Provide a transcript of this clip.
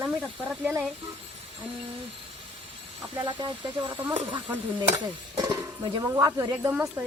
मिठात परतलेलं आहे आणि आपल्याला त्याच्यावर आता मस्त झाकण ठेवून द्यायचं आहे, म्हणजे मग वाफेवर एकदम मस्त.